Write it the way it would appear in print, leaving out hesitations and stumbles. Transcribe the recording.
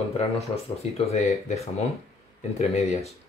Encontrarnos los trocitos de jamón entre medias.